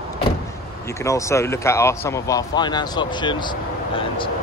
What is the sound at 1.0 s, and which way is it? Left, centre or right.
Speech, centre.